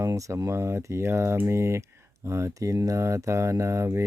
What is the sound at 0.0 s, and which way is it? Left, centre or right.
Speech, right.